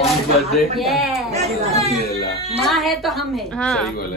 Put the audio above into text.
Birthday. माँ है तो हम है। हाँ।